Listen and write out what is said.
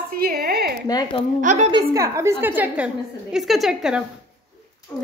ये है। मैं कम हूँ। अब इसका चेक कर, इसका चेक कर अब।